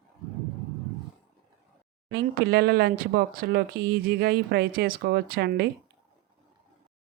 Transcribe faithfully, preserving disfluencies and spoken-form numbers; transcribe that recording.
Morning పిల్లల lunch బాక్సుల్లోకి ఈజీగా ఈ ఫ్రై చేసుకోవచ్చండి.